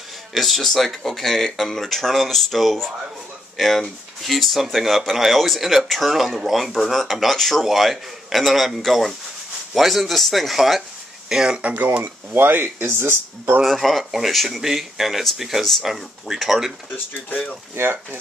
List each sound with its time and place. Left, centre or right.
0.3 s speech: centre
11.6 s speech: right
12.0 s speech: right
13.7 s speech: centre
16.9 s speech: left
17.7 s speech: right